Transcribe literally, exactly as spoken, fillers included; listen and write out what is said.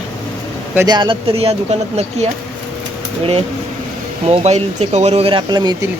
कधी आलात तर या दुकानात नक्की या. इकडे मोबाईलचे कवर वगैरे आपल्याला मिळतील.